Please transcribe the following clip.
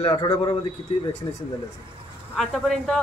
आठवड्याभरामध्ये किती वॅक्सिनेशन झाले असेल? आतापर्यंत?